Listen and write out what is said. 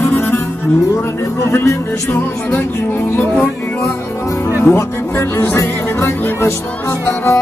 Ουρανί μου βλύνεις το ματάκι μου το πόνιο, ό,τι θέλεις Δημητράκη μες στο.